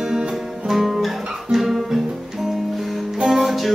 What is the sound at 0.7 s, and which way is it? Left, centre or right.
Guitar, centre.